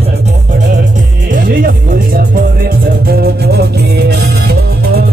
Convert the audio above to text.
पोपडके. अंबुलच्या पोरीचं पोपोके.